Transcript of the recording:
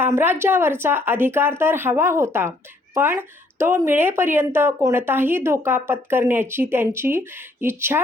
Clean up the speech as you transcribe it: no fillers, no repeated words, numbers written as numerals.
साम्राज्यावरचा अधिकार तर हवा होता, पण तो मिळेपर्यंत कोणताही धोका पत्करण्याची त्यांची इच्छा.